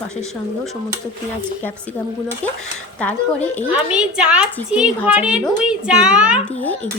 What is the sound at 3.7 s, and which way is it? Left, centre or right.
Speech, centre.